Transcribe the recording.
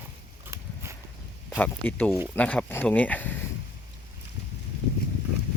ผักอีตูนะครับ ตรงนี้